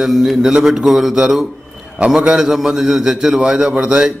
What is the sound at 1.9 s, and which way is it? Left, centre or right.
A man's voice, centre.